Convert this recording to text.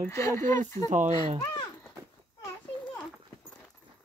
这就是石头了。